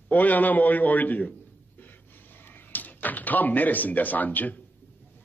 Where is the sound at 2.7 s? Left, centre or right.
Left.